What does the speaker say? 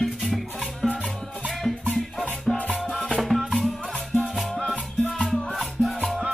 (no speech)